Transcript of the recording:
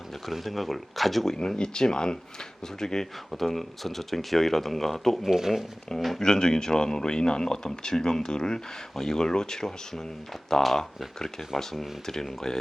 그런 생각을 가지고 있지만 솔직히 어떤 선천적 기형이라든가 또 뭐 유전적인 질환으로 인한 어떤 질병들을 이걸로 치료할 수는 없다, 그렇게 말씀드리는 거예요.